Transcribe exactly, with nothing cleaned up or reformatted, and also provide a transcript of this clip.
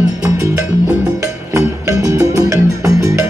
(no speech)